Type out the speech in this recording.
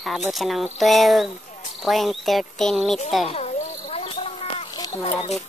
Abot siya ng 12.13 meter. Mula dito.